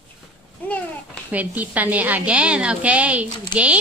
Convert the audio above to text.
Ne. With Tita Ne again. Okay. Game?